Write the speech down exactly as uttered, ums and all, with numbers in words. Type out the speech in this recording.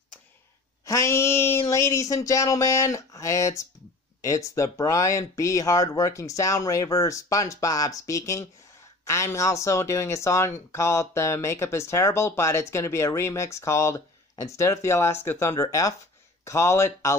Hi, ladies and gentlemen. It's it's the Brian B. Hardworking Sound Raver SpongeBob speaking. I'm also doing a song called The Makeup is Terrible, but it's gonna be a remix called, instead of the Alaska Thunder F, call it a